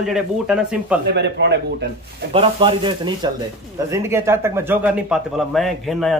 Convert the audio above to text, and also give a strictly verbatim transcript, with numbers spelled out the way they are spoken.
जेड़े बूट है ना सिंपल, मेरे पुराने बूट हैं, बर्फबारी दे नहीं चलदे। तो जिंदगी च तक मैं जॉगर नहीं पाते, बोला मैं घिन आया।